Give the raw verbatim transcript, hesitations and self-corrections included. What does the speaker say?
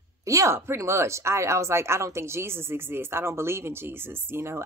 Yeah, pretty much. I, I was like, I don't think Jesus exists. I don't believe in Jesus. You know,